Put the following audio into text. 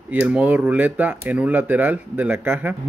Y el modo ruleta en un lateral de la caja.